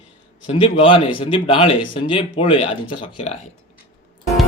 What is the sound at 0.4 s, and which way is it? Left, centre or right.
A man's voice, left.